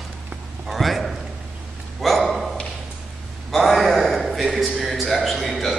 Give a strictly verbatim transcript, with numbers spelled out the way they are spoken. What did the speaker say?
All right. Well, my uh, faith experience actually doesn't.